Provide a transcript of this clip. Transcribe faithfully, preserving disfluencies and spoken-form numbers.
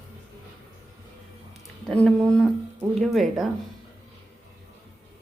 രണ്ട് മൂന്ന് ഉലുവ ഇടാം.